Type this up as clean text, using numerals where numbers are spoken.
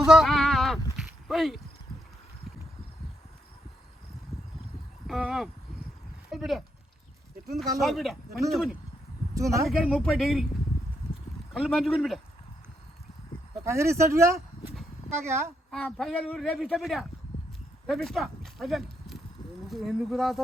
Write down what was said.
పోయి. బిడ్డ. ఎట్లుంది కళ్ళు? చాలు బిడ్డ, మంచిగుంది. మంచిగుందా? అందుకని 30 డిగ్రీ కళ్ళు మంచిగుంది బిడ్డ. పైసలు ఇస్తాడుగా కాకా? పైసలు రేపు ఇస్తా బిడ్డ, రేపు ఇస్తా పైసలు. ఎందుకు తాగుతావు?